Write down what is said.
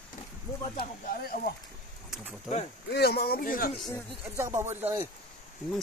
Mo bacha ko are awa. Photo. Ma ngabu ye, Iman.